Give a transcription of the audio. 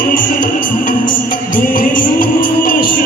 Value.